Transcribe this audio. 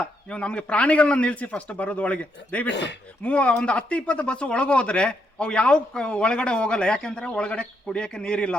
ನೀವು ನಮಗೆ ಪ್ರಾಣಿಗಳನ್ನ ನಿಲ್ಲಿಸಿ ಫಸ್ಟ್ ಬರೋದು ಒಳಗೆ ದಯವಿಟ್ಟು. ಒಂದು 10-20 ಬಸ್ಸು ಒಳಗೆ ಹೋದ್ರೆ ಅವು ಯಾವ ಒಳಗಡೆ ಹೋಗಲ್ಲ, ಯಾಕೆಂದ್ರೆ ಒಳಗಡೆ ಕುಡಿಯೋಕೆ ನೀರಿಲ್ಲ.